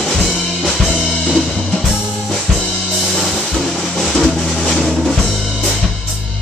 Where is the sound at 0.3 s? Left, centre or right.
Centre.